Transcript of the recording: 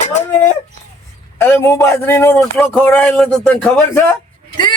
અરે, હું બાજરીનો રોટલો ખવડાવેલો તો તને ખબર છે? તે.